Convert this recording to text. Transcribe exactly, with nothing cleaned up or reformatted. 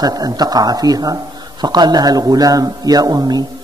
أن تقع فيها، فقال لها الغلام: يا أمي.